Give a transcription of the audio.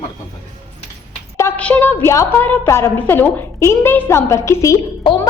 ಮಾಡ್ಕೊತಾರೆ. ತಕ್ಷಣ ವ್ಯಾಪಾರ ಪ್ರಾರಂಭಿಸಲು ಇಂದೇ ಸಂಪರ್ಕಿಸಿ.